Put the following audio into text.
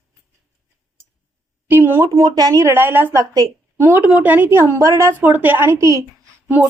ती मोठमोठ्यानी रडायलाच लागते. मोठमोठ्यानी ती हंबरडाच फोडते आणि ती.